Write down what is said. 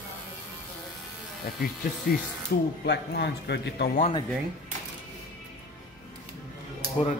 If you just see two black lines, go get the one again. Put it.